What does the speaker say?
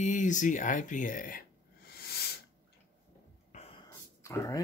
Hazy IPA. All right.